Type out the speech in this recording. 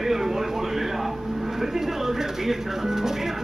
你累我，我累你啦嚇！你知唔知我聽日幾認真啊？我幾難。